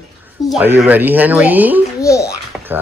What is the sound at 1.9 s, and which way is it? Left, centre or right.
Babbling, centre.